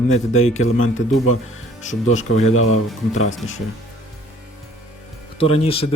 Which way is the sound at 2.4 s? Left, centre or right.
Left.